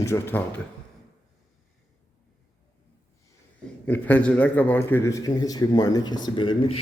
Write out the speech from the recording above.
Otaqdır. Yəni pəncərələr qabağı gördüyünüz kimi heç bir maneə kəsib eləmir.